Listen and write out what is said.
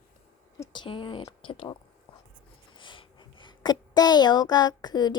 이렇게도 하고. 그때 여우가 그리.